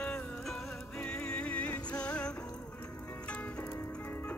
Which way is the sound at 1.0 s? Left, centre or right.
Centre.